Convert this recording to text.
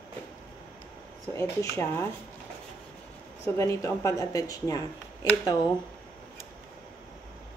So, eto siya. So, ganito ang pag-attach niya. Ito,